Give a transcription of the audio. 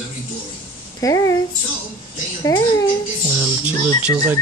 Paris. Paris. Well, she looks just like.